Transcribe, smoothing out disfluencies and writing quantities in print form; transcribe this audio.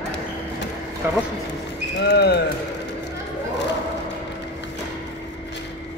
В хорошем смысле.